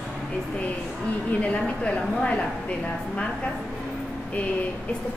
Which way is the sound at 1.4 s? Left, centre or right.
Left.